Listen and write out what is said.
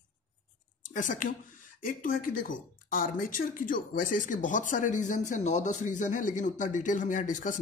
ऐसा क्यों? एक तो है कि देखो आर्मेचर की जो, वैसे इसके बहुत सारे रीजन हैं, 9-10 रीजन है, लेकिन उतना डिटेल हम यहाँ डिस्कस